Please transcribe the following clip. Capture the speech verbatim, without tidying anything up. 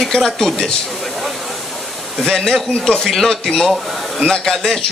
Οι κρατούντες δεν έχουν το φιλότιμο να καλέσουν.